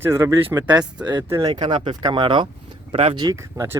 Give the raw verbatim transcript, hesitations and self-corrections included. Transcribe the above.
Zrobiliśmy test y, tylnej kanapy w Camaro. Prawdzik, znaczy.